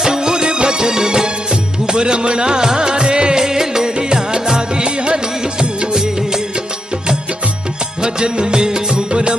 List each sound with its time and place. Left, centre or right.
0.0 s music: right
3.4 s music: centre; by 5.2 s right
5.9 s music of bollywood: centre
8.0 s music: right